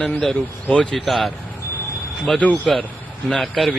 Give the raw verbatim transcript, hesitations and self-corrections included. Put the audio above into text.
આનંદ રૂપ હો ચિતાર, બધું કર ના કર.